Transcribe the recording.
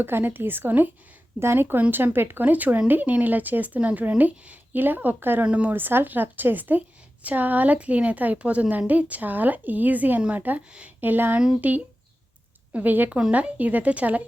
కానీ తీసుకొని దాన్ని కొంచెం పెట్టుకొని చూడండి, నేను ఇలా చేస్తున్నాను చూడండి. ఇలా ఒక 2-3 సార్లు రబ్ చేస్తే చాలా క్లీన్ అయితే అయిపోతుందండి. చాలా ఈజీ అనమాట. ఎలాంటి వేయకుండా ఇదైతే చాలా.